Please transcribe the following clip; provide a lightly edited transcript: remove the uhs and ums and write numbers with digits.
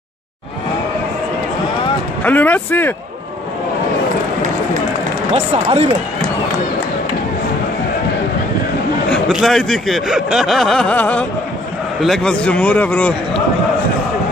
حلو ميسي. وسع قريبه مثل هيديك. لك بس جمهورها bro.